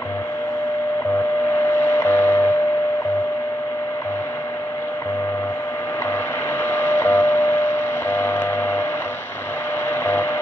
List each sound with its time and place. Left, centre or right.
1.8 s music: left
6.7 s printer: left
8.1 s a sound: left